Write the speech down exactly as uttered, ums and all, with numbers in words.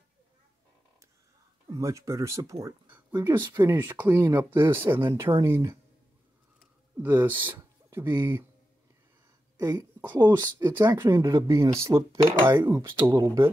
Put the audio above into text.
Much better support. We've just finished cleaning up this and then turning this to be a close, it's actually ended up being a slip fit. I oopsed a little bit.